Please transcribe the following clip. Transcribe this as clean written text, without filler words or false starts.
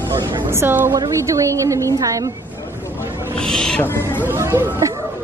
So what are we doing in the meantime? Shopping.